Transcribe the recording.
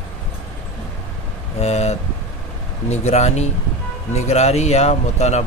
निगरानी या।